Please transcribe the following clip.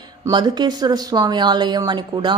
మధుకేశ్వర స్వామి ఆలయం అని కూడా